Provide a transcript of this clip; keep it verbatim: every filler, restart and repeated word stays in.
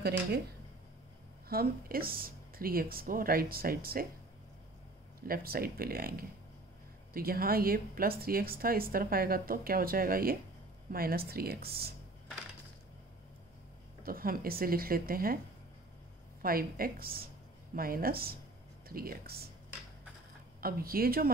करेंगे, हम इस थ्री एक्स को राइट साइड से लेफ्ट साइड पे ले आएंगे। तो यहाँ ये plus three x था, इस तरफ आएगा तो क्या हो जाएगा ये minus three x. तो हम इसे लिख लेते हैं five x minus three x. अब ये जो